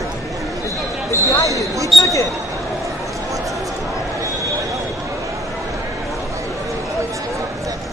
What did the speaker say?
It's behind you. He took it.